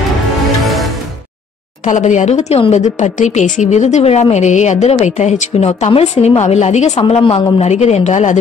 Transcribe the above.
தளபதி 69 பற்றி பேசி விருது விழா மேடையை அதிர வைத்த ஹெச் வினோத். தமிழ் சினிமாவில் அதிக சம்பளம் வாங்கும் நடிகர் என்றால் அது